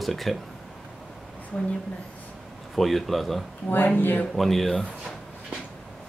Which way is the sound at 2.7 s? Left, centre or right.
Centre.